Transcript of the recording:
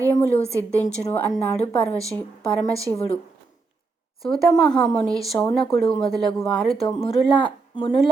కార్యములు సిద్ధించును అన్నాడు పరమశివుడు. సూతమహాముని శౌనకుడు మొదలగు వారితో మునుల.